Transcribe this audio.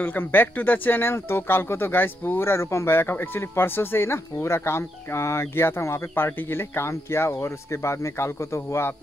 Welcome back to the channel. तो कल को तो गाइस पूरा रूपम भैया का एक्चुअली परसों से ही ना पूरा काम गया था वहाँ पे पार्टी के लिए काम किया, और उसके बाद में कल को तो हुआ।